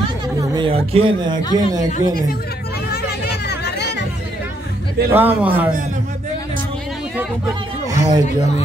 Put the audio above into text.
Dios mío, ¿a quiénes? ¿A quiénes? ¿A quiénes? Vamos a ver. Ay, Dios mío.